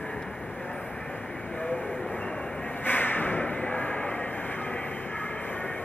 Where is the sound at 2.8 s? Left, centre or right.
Left.